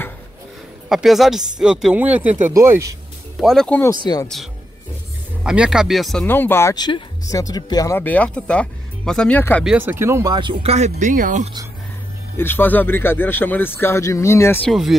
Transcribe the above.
Apesar de eu ter 1,82, olha como eu sento. A minha cabeça não bate, sento de perna aberta, tá? Mas a minha cabeça aqui não bate. O carro é bem alto. Eles fazem uma brincadeira chamando esse carro de mini SUV.